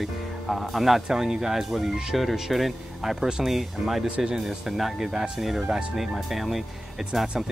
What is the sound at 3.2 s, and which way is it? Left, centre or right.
Speech, right.